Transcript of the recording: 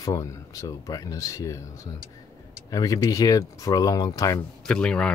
Phone, so brightness here. So, and we can be here for a long, long time fiddling around.